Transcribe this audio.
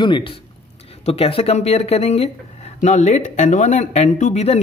Units. तो कैसे compare करेंगे? Now let N1 and N2 be the